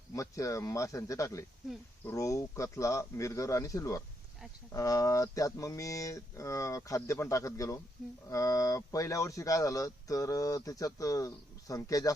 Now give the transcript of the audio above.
मच्छ माशांचे टाकले, रोहू, कतला, मिरगर आणि सिल्वर. त्यात मग मी खाद्य पण टाकत गेलो. पहिल्या वर्षी काय झालं तर त्याच्यात संख्या जास्त.